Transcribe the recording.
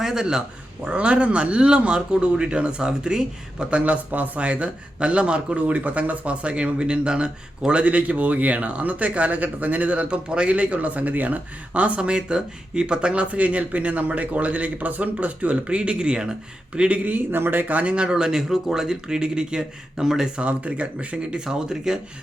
പാസ്സായതല്ല, വളരെ നല്ല മാർക്കോട് കൂടിയിട്ടാണ് സാവിത്രി 10ാം ക്ലാസ് പാസ്സായത്. നല്ല മാർക്കോട് കൂടി 10ാം ക്ലാസ് പാസ്സായി കഴിയുമ്പോൾ പിന്നെ എന്താണ്, കോളേജിലേക്ക് പോവുകയാണ്. അന്നത്തെ കാലഘട്ടത്തിൽ, ഞാനിത് അല്പം പുറകിലേക്കുള്ള സംഗതിയാണ്. ആ സമയത്ത് ഈ 10ാം ക്ലാസ് കഴിഞ്ഞാൽ പിന്നെ നമ്മുടെ കോളേജിലേക്ക് +1 +2 അല്ല, പ്രീ ഡിഗ്രിയാണ്. പ്രീ ഡിഗ്രി നമ്മുടെ കാഞ്ഞങ്ങാടുള്ള നെഹ്റു കോളേജിൽ പ്രീ ഡിഗ്രിക്ക് നമ്മുടെ സാവിത്രിക്ക് അഡ്മിഷൻ കിട്ടി. സാവിത്രിക്ക്